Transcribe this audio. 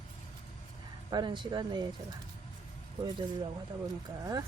빠른 시간 내에 제가 보여드리려고 하다 보니까.